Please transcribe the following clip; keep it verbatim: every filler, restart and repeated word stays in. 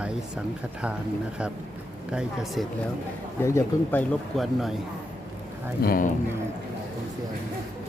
ายสังฆทานนะครับ ใกล้จะเสร็จแล้ว เดี๋ยวอย่าเพิ่งไปรบกวนหน่อย ให้ผมหน่อยผมเสีย